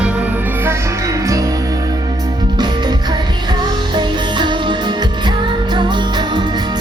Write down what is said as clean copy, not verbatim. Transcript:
ฝันดี ไม่ต้องคอยไปรับไปส่งก็ถามตรงๆ